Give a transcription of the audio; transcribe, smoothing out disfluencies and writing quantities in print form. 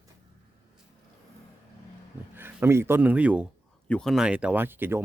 มันมีอีกต้นหนึ่งที่อยู่ข้างในแต่ว่าขี้เกียจยก